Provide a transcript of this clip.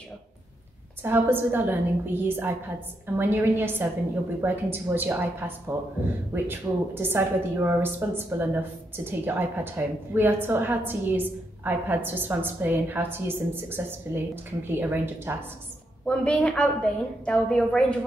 To help us with our learning, we use iPads, and when you're in Year 7, you'll be working towards your iPassport, which will decide whether you are responsible enough to take your iPad home. We are taught how to use iPads responsibly and how to use them successfully to complete a range of tasks. When being at Abbotbane, there will be a range of